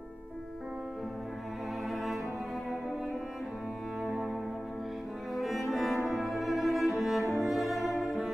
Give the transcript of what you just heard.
(no speech)